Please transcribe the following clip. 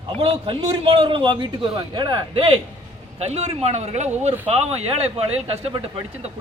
அவ்வளோ கல்லூரி மாணவர்களும் வீட்டுக்கு வருவாங்க. ஏடா டேய், கல்லூரி மாணவர்களை ஒவ்வொரு பாவம் ஏழை பாழையில் கஷ்டப்பட்டு படித்து இந்த